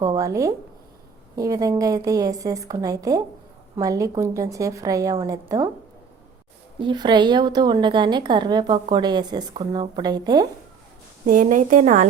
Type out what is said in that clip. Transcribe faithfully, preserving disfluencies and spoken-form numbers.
కోవాలి. ఈ విధంగా అయితే వేసేసుకుని అయితే మళ్ళీ కొంచెం సేపు ఫ్రై అవనిద్దాం. ఈ ఫ్రై అవుతూ ఉండగానే కరివేపాకు కూడా వేసేసుకుందాం. ఇప్పుడైతే నేనైతే నాలుగు.